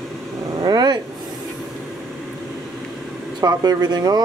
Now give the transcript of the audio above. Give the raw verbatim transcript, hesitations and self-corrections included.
All right, top everything off.